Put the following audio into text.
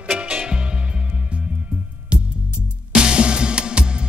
(no speech)